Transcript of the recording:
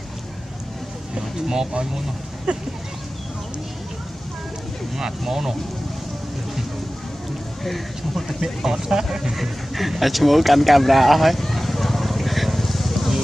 យកឆ្មបឲ្យមួយមកអាថ្មនោះ ឈ្មោះតែអ្នកថត ហើយឈ្មោះកាន់កាមេរ៉ាអស់ហើយ។